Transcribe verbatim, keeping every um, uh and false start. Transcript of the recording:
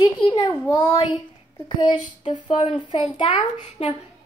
Did you know why? Because the phone fell down. Now.